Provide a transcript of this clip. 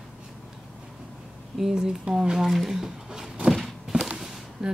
Easy for run.